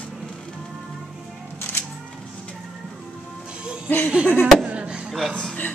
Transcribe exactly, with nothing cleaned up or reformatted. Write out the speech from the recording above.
Grazie.